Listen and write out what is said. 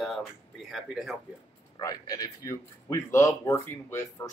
Be happy to help you. Right, and we love working with First.